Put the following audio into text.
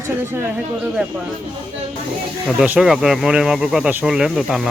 ছেলে হ্যাঁ করে ব্যাপার। দর্শক, আপনারা মরিয়ম আপুর কথা শুনলেন, তো তার।